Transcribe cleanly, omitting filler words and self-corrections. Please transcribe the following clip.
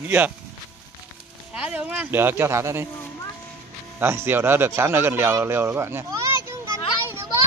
Kìa. Thả được không? Được, cho thả ra đi. Đây, diều đã được sẵn ở gần liều liều rồi các bạn nha.